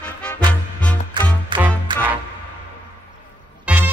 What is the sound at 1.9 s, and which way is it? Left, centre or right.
Music, centre.